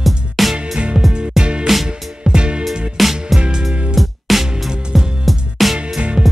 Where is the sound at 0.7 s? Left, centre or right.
Right.